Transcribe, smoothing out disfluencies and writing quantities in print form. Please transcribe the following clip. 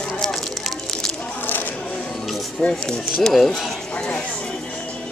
And the fortune says.